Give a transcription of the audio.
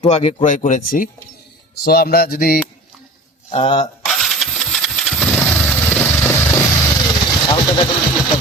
একটু আগে ক্রয় করেছি। সো আমরা যদি সাউন্ডটা দেখানোর চেষ্টা।